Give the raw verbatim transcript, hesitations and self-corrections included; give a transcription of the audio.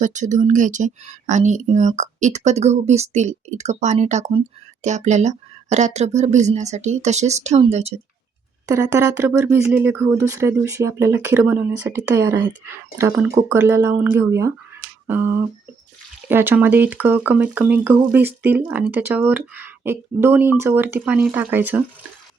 स्वच्छ धुवून घ्यायचे आणि इतपत गहू भिजतील इतकं पाणी टाकून ते आपल्याला रात्रभर भिजण्यासाठी तसेच ठेवून द्यायचे. तर आता रात्रभर भिजलेले गहू दुसऱ्या दिवशी आपल्याला खीर बनवण्यासाठी तयार आहेत. तर आपण कुकरला लावून घेऊया. याच्यामध्ये इतकं कमीत कमी गहू भिजतील आणि त्याच्यावर एक दोन इंच वरती पाणी टाकायचं.